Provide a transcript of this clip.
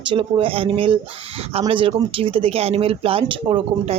ছিল পুরো অ্যানিমেল, আমরা যেরকম টিভিতে দেখি অ্যানিমেল প্ল্যান্ট, ওরকমটাই।